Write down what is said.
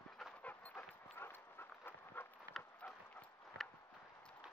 (no speech)